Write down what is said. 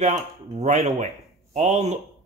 Out right away. All